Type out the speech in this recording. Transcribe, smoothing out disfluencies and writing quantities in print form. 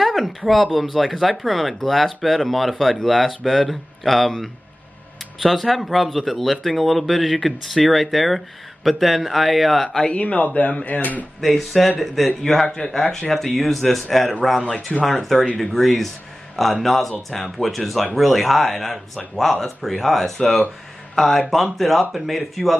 Having problems, like, because I print on a glass bed, a modified glass bed. So I was having problems with it lifting a little bit, as you could see right there. But then I emailed them, and they said that you have to actually have to use this at around like 230 degrees nozzle temp, which is like really high. And I was like, wow, that's pretty high. So I bumped it up and made a few other